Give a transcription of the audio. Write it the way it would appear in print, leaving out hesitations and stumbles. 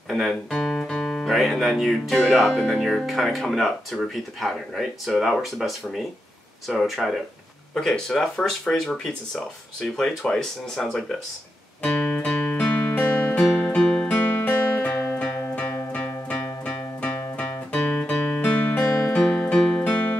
And then, right, and then you do it up, and then you're kind of coming up to repeat the pattern, right? So that works the best for me. So try it out. Okay, so that first phrase repeats itself. So you play it twice, and it sounds like this.